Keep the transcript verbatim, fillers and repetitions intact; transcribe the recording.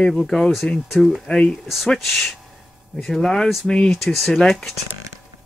Cable goes into a switch, which allows me to select.